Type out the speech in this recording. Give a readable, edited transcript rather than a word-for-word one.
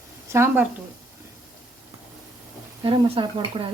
சாம்பார் தூள், கரம் மசாலா போடக்கூடாது.